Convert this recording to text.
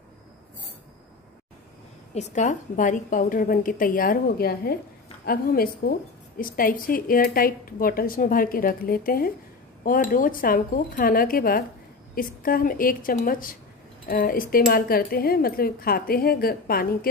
इसका बारीक पाउडर बनके तैयार हो गया है। अब हम इसको इस टाइप से air tight bottles में भर के रख लेते हैं और रोज़ शाम को खाना के बाद इसका हम एक चम्मच इस्तेमाल करते हैं, मतलब खाते हैं पानी के।